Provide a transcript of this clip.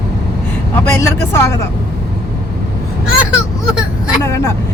അപ്പൊ എല്ലാവർക്കും സ്വാഗതം. കണ്ടോ കണ്ടോ.